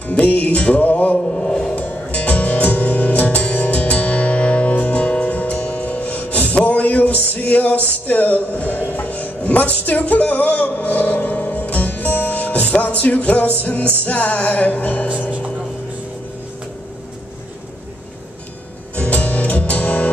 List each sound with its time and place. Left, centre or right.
0.1 s music: left
0.6 s mantra: left
1.5 s music: centre
1.8 s music: left
8.1 s speech: left
14.0 s music: left
18.9 s music: left